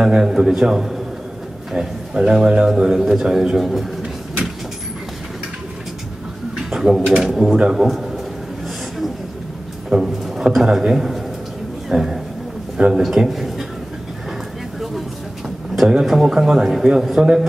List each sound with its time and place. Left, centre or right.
0.0 s a man's voice: centre
6.5 s a man's voice: centre
7.8 s a man's voice: centre
9.8 s a man's voice: centre
15.9 s a man's voice: centre